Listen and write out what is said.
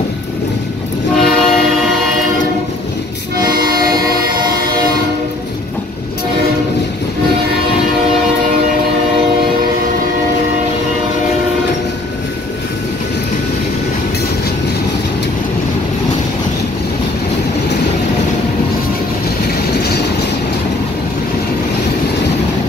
(no speech)